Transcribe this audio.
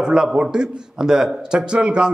ஃபுல்லாக போட்டு அந்த ஸ்ட்ரக்சரல்.